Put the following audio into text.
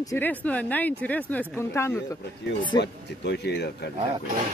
Интересно е, най-интересно е спонтанното. Прати обатите, той ще да каже.